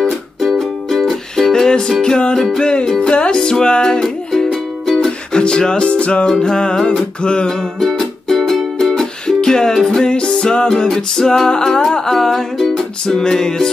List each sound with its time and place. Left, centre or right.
0.4 s music: centre
3.0 s music: left
6.2 s music: centre
7.8 s music: centre
10.0 s music: left
12.7 s music: centre